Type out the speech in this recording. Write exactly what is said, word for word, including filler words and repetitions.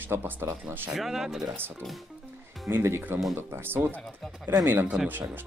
Tapasztalatlanságommal magyarázható. Mindegyikről mondok pár szót, remélem, tanulságos.